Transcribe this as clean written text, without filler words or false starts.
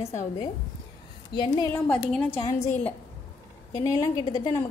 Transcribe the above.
ஆகுது. எண்ணெயெல்லாம் பார்த்தீங்கன்னா சான்ஸே இல்லை. எண்ணெயெல்லாம் கிட்டத்தட்ட நமக்கு.